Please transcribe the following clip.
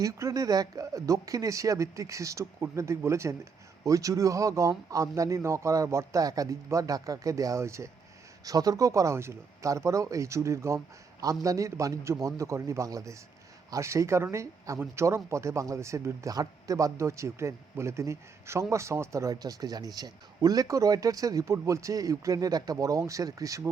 ইউক্রেনের এক দক্ষিণ এশিয়া ভিত্তিক শীর্ষ কূটনীতিক বলেছেন, ওই চুরি হওয়া গম আমদানি ন করার বার্তা একাধিকবার ঢাকাকে দেওয়া হয়েছে, সতর্কও করা হয়েছিল, তারপরেও এই চুরির গম আমদানির বাণিজ্য বন্ধ করেনি বাংলাদেশ। আর সেই কারণেই এমন চরম পথে বাংলাদেশের বিরুদ্ধে হাঁটতে বাধ্য হচ্ছে ইউক্রেন বলে তিনি সংবাদ সংস্থা রয়টার্সকে জানিয়েছেন। উল্লেখ্য, রয়টার্সের রিপোর্ট বলছে, ইউক্রেনের একটা বড় অংশের কৃষিভূমি।